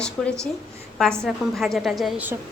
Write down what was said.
করেছি, 5 রকম ভাজা টাজা এইসব।